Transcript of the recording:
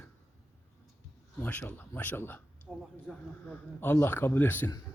Maşallah, maşallah. Allah kabul etsin.